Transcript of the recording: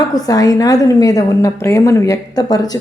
నాకు సాయినాథుని మీద ఉన్న ప్రేమను వ్యక్తపరచు.